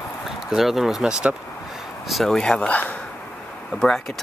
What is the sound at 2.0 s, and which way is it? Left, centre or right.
Speech, centre.